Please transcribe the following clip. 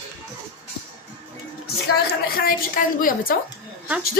To jest chyba najlepszy karnet bojowy, co? A? Czy